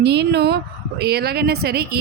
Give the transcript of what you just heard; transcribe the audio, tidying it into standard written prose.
నేను ఎలాగైనా సరే.